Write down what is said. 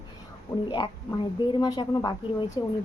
উনি 1 মানে 1.5 মাস এখনও বাকি রয়েছে উনি।